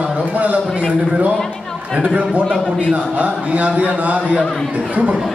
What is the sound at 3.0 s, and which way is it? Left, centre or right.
A man's voice, right.